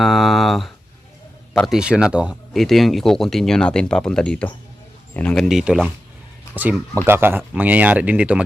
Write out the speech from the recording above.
Partition na to, ito yung i-continue natin papunta dito. Yan, hanggang dito lang. Kasi mangyayari din dito.